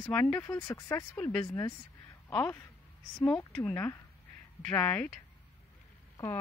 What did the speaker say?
Wonderful successful business of smoked tuna, dried.